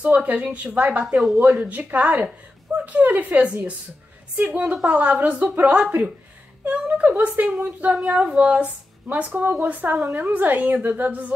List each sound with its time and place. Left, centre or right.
0.0 s speech: right